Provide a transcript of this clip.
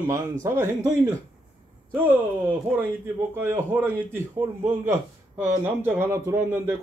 만사가 행통입니다. 저 호랑이띠 볼까요? 호랑이띠 오늘 뭔가 남자가 하나 들어왔는데.